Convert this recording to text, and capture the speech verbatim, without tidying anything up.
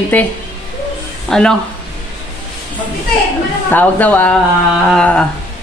Ano? Tawag daw, ah...